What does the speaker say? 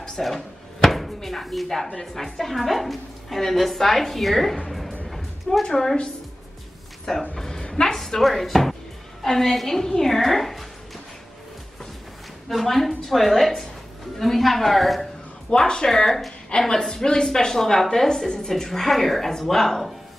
So we may not need that, but it's nice to have it. And then this side here, more drawers. So nice storage. And then in here, the one toilet. And then we have our washer. And what's really special about this is it's a dryer as well.